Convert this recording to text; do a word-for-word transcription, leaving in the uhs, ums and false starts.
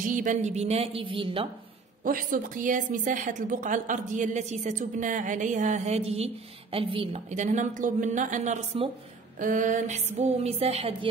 جيبا لبناء فيلا. احسب قياس مساحة البقعة الأرضية التي ستبنى عليها هذه الفيلا. إذا هنا مطلوب منا أن نرسموا آه نحسبوا مساحة ديال.